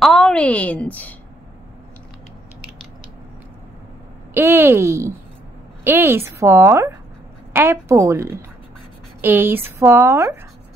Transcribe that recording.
Orange. A. A is for apple. A is for